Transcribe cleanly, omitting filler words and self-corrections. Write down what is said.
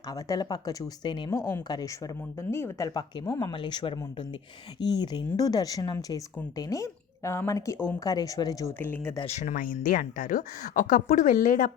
అవతల పక్క చూస్తేనేమో ఓంకారేశ్వరం ఉంటుంది, ఇవతల పక్కేమో మమలేశ్వరం ఉంటుంది. ఈ రెండు దర్శనం చేసుకుంటేనే మనకి ఓంకారేశ్వర జ్యోతిర్లింగ దర్శనం అయింది అంటారు. ఒకప్పుడు వెళ్ళేటప్పుడు.